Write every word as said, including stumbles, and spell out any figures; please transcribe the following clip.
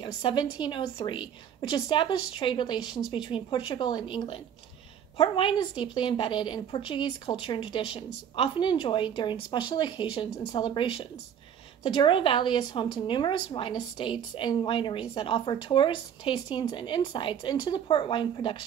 Of seventeen oh three, which established trade relations between Portugal and England. Port wine is deeply embedded in Portuguese culture and traditions, often enjoyed during special occasions and celebrations. The Douro Valley is home to numerous wine estates and wineries that offer tours, tastings, and insights into the port wine production.